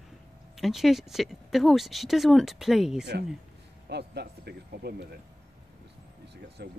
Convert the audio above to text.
And the horse, she does want to please, you know. That's the biggest problem with it. It used to get so